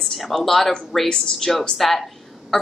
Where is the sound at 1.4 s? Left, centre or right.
Left.